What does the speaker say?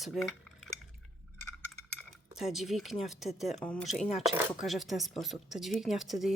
Sobie ta dźwignia wtedy, o, może inaczej pokażę w ten sposób. Ta dźwignia wtedy